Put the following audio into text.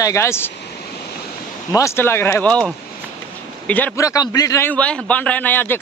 Guys, मस्त लग रहा है वो। इधर पूरा कंप्लीट नहीं हुआ है, बन रहा है नया, देख।